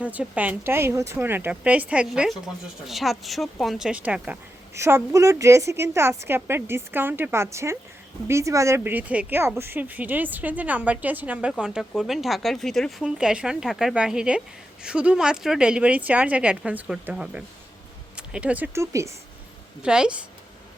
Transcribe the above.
হচ্ছে প্যান্টটা, এই হচ্ছে ওড়নাটা। প্রাইস থাকবে 750 টাকা। 750 টাকা। সবগুলো ড্রেসই কিন্তু আজকে আপনার ডিসকাউন্টে পাচ্ছেন বীজ বাজার বিডি থেকে। অবশ্যই ভিডিওর স্ক্রিনে যে নাম্বারটি আছে, নাম্বার কন্ট্যাক্ট করবেন। ঢাকার ভিতরে full cash on, ঢাকার বাহিরে শুধুমাত্র ডেলিভারি চার্জ আগে অ্যাডভান্স করতে হবে। এটা হচ্ছে two piece, price?